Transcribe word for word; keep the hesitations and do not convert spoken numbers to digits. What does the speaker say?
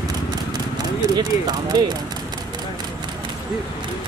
ये तांबे।